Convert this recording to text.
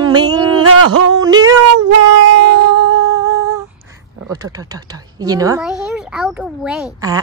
In a whole new world. Ôi, trời trời trời trời, cái gì nữa? My hair's out of way. À.